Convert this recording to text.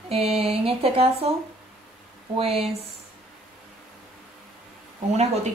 En este caso, pues con unas gotitas.